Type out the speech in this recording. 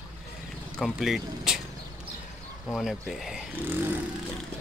Complete होने पे है।